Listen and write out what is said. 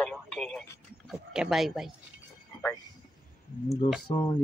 चलो ठीक है। Okay, bye bye. Bye. दोस्तों।